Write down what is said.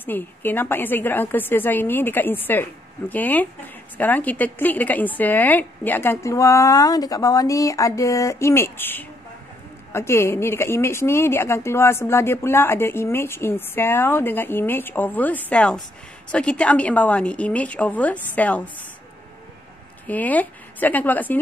Ni. Okey, nampak yang saya gerakkan cursor saya ni dekat insert. Okey. Sekarang kita klik dekat insert, dia akan keluar dekat bawah ni ada image. Okey, ni dekat image ni dia akan keluar sebelah dia pula ada image in cell dengan image over cells. So kita ambil yang bawah ni, image over cells. Okey, so akan keluar kat sini.